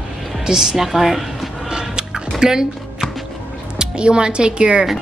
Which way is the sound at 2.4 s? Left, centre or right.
Right.